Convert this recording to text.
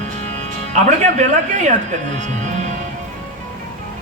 આપણે ક્યાં પહેલા ક્યાં યાદ કરીએ છીએ?